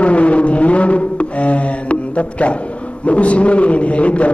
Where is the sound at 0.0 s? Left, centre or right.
Left.